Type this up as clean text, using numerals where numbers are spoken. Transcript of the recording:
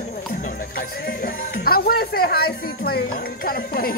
No, like high C player. I wouldn't say high C player. You're trying to play.